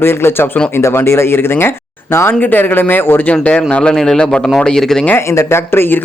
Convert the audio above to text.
Dual clutch ஆப்ஷனும் இந்த வண்டியில் இருக்குதுங்க. நான்கு டயர்களுமே ஒரிஜினல் டயர், நல்ல நிலையில் பட்டனோட இருக்குதுங்க. இந்த டிராக்டர்.